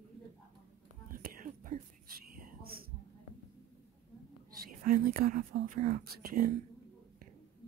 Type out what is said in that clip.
Look at how perfect she is. She finally got off all of her oxygen.